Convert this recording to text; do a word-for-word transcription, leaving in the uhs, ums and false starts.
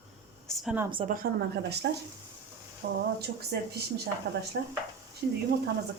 Ispanağımıza bakalım arkadaşlar. Oo, çok güzel pişmiş arkadaşlar. Şimdi yumurtamızı